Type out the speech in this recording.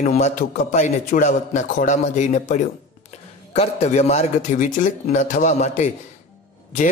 એનું માથું કપાઈને ચુડાવતના ખોળામાં જઈને પડ્યું. કર્તવ્ય માર્ગથી વિચલિત ન થવા માટે જે